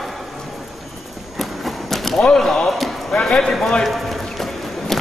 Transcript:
Hold da op. Det er rigtig meget.